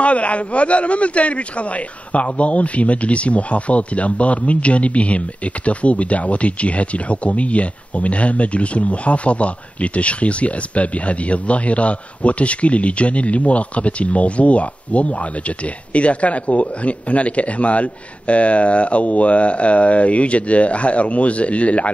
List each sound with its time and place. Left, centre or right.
0.0 s speech: left